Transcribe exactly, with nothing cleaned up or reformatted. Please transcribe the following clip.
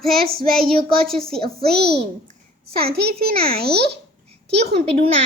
Place where you go to see a film. สถานที่ที่ไหน ที่คุณไปดูหนัง